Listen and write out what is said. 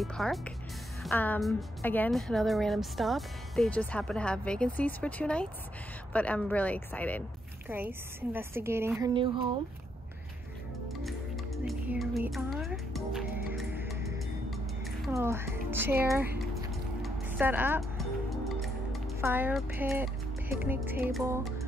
Park. Again, another random stop. They just happen to have vacancies for 2 nights, but I'm really excited. Grace investigating her new home. And then here we are. Little chair set up, fire pit, picnic table.